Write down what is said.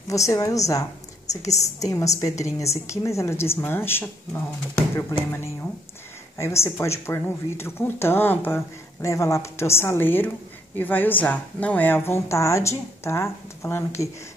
Você vai usar. Isso aqui tem umas pedrinhas aqui, mas ela desmancha, não tem problema nenhum. Aí você pode pôr no vidro com tampa, leva lá pro teu saleiro e vai usar. Não é à vontade, tá? Tô falando que